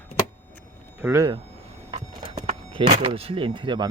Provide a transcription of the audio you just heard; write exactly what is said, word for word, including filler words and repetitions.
별로예요. 개인적으로 실내 인테리어 마음에.